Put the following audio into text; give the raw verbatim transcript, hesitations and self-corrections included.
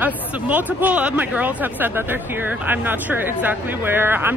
Uh, so multiple of my girls have said that they're here. I'm not sure exactly where. I'm